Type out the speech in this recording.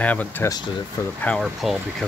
I haven't tested it for the PowerPole because